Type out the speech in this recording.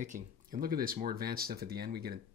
And look at this more advanced stuff at the end. We get a